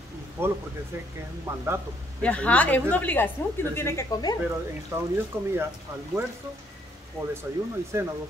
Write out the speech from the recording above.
Y solo porque sé que es un mandato. Ajá, es una obligación que uno tiene que comer. Pero en Estados Unidos comía almuerzo o desayuno y cena, dos.